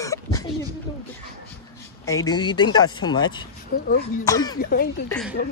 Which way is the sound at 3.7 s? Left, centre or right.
Left.